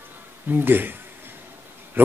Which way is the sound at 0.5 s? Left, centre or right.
Right.